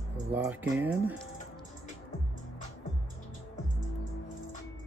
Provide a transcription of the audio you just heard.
Lock in.